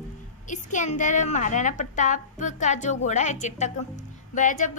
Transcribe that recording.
इसके अंदर महाराणा प्रताप का जो घोड़ा है चेतक, वह जब